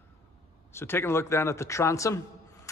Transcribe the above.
So taking a look then at the transom.